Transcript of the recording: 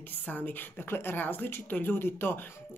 Sami. Dakle, različito ljudi to